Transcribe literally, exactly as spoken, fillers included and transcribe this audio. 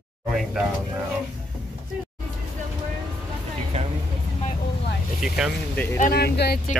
Going down now. This is the worst If you come, in my whole life. If you come to Italy, And I'm gonna take.